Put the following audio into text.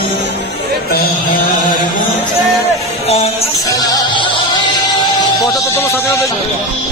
75তম স্বাধীনতা।